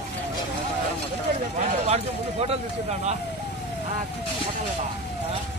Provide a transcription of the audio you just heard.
ఫోటోలు తీసుకుంటానా?